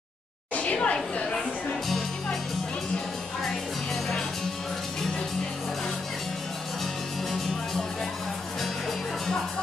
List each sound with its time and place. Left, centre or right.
0.6 s a woman's voice: left
1.1 s music: centre